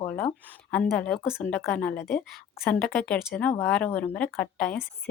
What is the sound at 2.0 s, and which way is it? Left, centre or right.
Speech, left.